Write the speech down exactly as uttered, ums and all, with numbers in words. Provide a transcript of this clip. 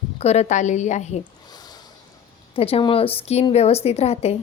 करत आलेली आहे. त्याच्यामुळं स्किन व्यवस्थित राहते.